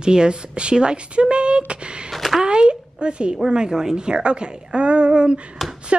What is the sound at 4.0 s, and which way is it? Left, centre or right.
A woman's voice, right.